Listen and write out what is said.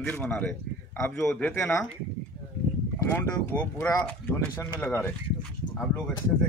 मंदिर बना रहे। आप जो देते ना अमाउंट वो पूरा डोनेशन में लगा रहे। आप लोग अच्छे से।